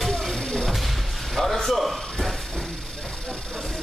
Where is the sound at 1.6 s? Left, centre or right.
Centre.